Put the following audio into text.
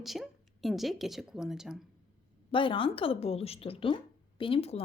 İçin ince keçe kullanacağım. Bayrağın kalıbı oluşturdum. Benim